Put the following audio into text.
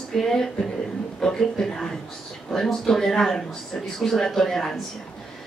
por qué pelearnos, podemos tolerarnos, el discurso de la tolerancia.